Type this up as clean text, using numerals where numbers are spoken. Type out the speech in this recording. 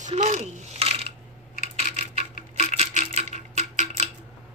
Slurry.